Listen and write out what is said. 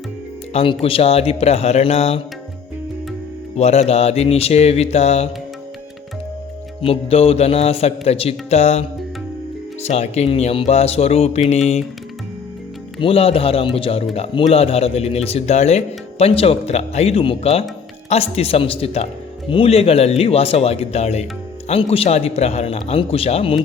ಅಂಕುಶಾದಿ ಪ್ರಹರಣ ವರದಾದಿ ನಿಷೇವಿತ ಮುಗ್ಧೌದನಾಸಕ್ತ ಚಿತ್ತ ಸಾಕಿಣ್ಯಂಬ ಸ್ವರೂಪಿಣಿ. ಮೂಲಾಧಾರಾಂಬುಜಾರೂಢ, ಮೂಲಾಧಾರದಲ್ಲಿ ನೆಲೆಸಿದ್ದಾಳೆ. ಪಂಚವಕ್ತ್ರ, ಐದು ಮುಖ, ಅಸ್ಥಿ ಸಂಸ್ಥಿತ, ಮೂಲೆಗಳಲ್ಲಿ ವಾಸವಾಗಿದ್ದಾಳೆ. ಅಂಕುಶಾದಿ ಪ್ರಹರಣ, ಅಂಕುಶ.